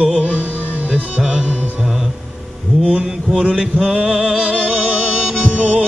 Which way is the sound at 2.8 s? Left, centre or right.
Right.